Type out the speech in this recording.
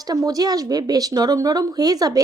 মজে আসবে, বেশ নরম নরম হয়ে যাবে।